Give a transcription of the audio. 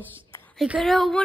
I got out one.